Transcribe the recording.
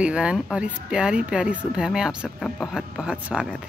Everyone, और इस प्यारी प्यारी सुबह में आप सबका बहुत बहुत स्वागत है।